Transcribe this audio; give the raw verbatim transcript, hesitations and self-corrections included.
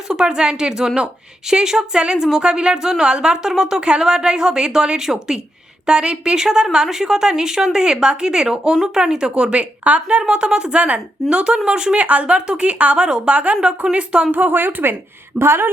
Super জায়ান্টের জন্য। সেই সব চ্যালেঞ্জ মোকাবিলার জন্য আলবার্তোর মতো খেলোয়াড়রাই হবে দলের শক্তি। তার এই পেশাদার মানসিকতা নিঃসন্দেহে বাকিদেরও অনুপ্রাণিত করবে। আপনার মতামত জানান, নতুন মরশুমে আলবার্তো কি আবারও বাগান রক্ষণের স্তম্ভ হয়ে উঠবেন? ভালো।